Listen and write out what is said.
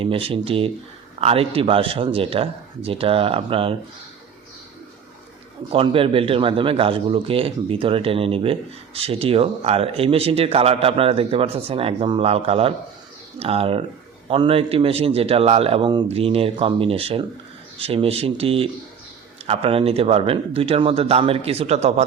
এই মেশিনটি আরেকটি ভার্সন যেটা যেটা আপনার কনভেয়ার বেল্টের মাধ্যমে ঘাসগুলোকে ভিতরে টেনে নেবে সেটিও। আর এই মেশিনটির কালারটা আপনারা দেখতে পাচ্ছেন একদম লাল কালার। আর অন্য একটি মেশিন যেটা লাল এবং গ্রিনের কম্বিনেশন, সেই মেশিনটি আপনারা নিতে পারবেন। দুইটার মধ্যে দামের কিছুটা তফাৎ।